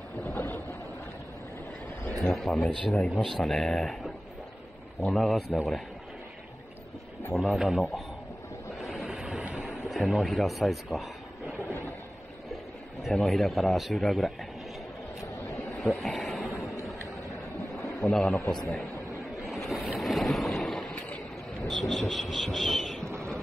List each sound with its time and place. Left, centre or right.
0.2 s boat: left
2.1 s speech: centre
7.3 s speech: centre
8.8 s a sound: centre
9.8 s speech: centre
13.1 s speech: centre
15.8 s a sound: centre
16.5 s boat: left
18.0 s speech: centre
19.7 s speech: centre